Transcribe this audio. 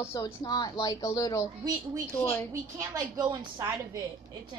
So it's not like a little We can't like go inside of it. It's